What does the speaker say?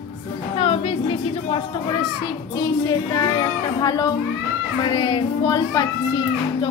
হ্যাঁ, অবভিয়াসলি কিছু কষ্ট করে শিখছি, সেটাই একটা ভালো মানে ফল পাচ্ছি।